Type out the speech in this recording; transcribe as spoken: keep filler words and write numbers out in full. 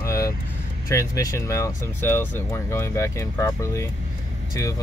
Uh, transmission mounts themselves that weren't going back in properly. Two of them.